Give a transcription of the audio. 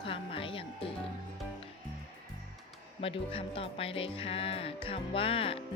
ความหมายอย่างอื่น มาดูคำต่อไปเลยค่ะคำว่า